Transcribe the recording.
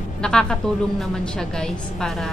Nakakatulong naman siya guys para